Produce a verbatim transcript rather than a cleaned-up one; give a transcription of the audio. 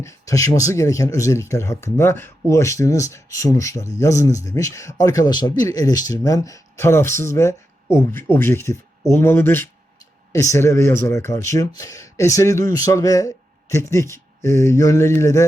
Taşıması gereken özellikler hakkında ulaştığınız sonuçları yazınız demiş. Arkadaşlar, bir eleştirmen tarafsız ve objektif olmalıdır esere ve yazara karşı. Eseri duygusal ve teknik e, yönleriyle de.